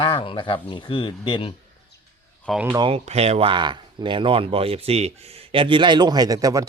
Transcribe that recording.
ล่างนะครับ นี่คือเด่น ของน้องแพรวาแน่นอนบอย FC แอดวิไลลงให้ตั้งแต่วัน